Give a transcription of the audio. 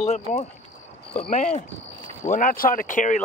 Little more. But man, when I try to carry